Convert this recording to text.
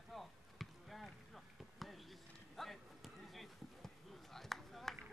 14, 15, 16, 17, 18.